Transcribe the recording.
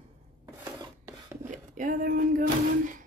Get the other one going.